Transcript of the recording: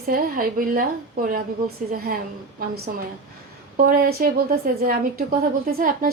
High বললা। পরে আমি বলছি যে হ্যাঁ, আমি সুমাইয়া। পরে সে বলতেছে যে আমি একটু কথা বলতে চাই আপনার।